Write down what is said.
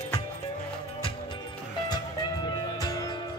(no speech)